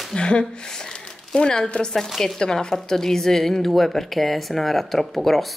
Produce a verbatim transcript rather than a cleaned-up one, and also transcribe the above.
Un altro sacchetto, me l'ha fatto diviso in due perché sennò era troppo grosso.